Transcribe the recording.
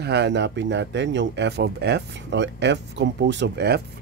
Hanapin natin yung f of f o f composed of f.